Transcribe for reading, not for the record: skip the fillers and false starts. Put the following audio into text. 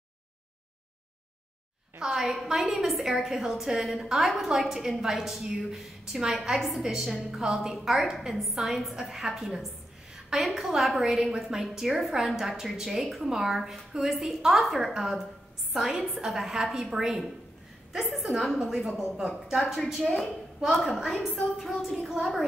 Hi, my name is Erika Hilton, and I would like to invite you to my exhibition called The Art and Science of Happiness. I am collaborating with my dear friend, Dr. Jay Kumar, who is the author of Science of a Happy Brain. This is an unbelievable book. Dr. Jay, welcome. I am so thrilled to be collaborating.